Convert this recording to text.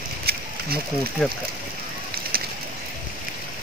ഒന്ന് കൂട്ടി വെക്കുക.